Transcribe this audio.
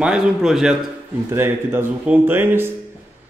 Mais um projeto entregue aqui da Azul Containers.